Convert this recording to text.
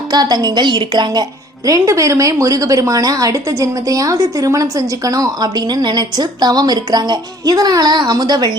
அக்கா தங்கைகள் இருக்கிறாங்க. ரெண்டு பேருமே முருகப்பெருமான அடுத்த ஜென்மத்தையாவது திருமணம் செஞ்சுக்கணும் அப்படின்னு நினைச்சு தவம் இருக்கிறாங்க. இதனால அமுதவள்ளி